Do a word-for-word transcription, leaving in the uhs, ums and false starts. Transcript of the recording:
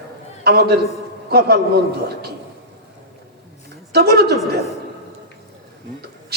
আমাদের কপাল মন্দ আর কি। তো মনোযোগ দেন।